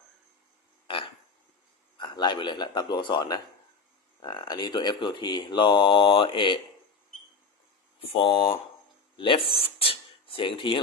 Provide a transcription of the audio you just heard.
อ่ะไล่ไปเลยแล้วตามตัวอักษรนะ อันนี้ตัว F ตัว T รอเอ for left เสียง T.